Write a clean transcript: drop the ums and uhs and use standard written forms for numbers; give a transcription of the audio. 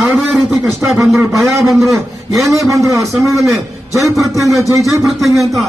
ಯಾವುದೇ ರೀತಿ ಕಷ್ಟ ಬಂದ್ರು, ಭಯ ಬಂದ್ರು, ಏನೇ ಬಂದ್ರು ಆ ಸಮಯದಲ್ಲಿ ಜೈ ಪ್ರತ್ಯಂಗಿರ, ಜೈ ಜೈ ಪ್ರತ್ಯಂಗಿರ ಅಂತ.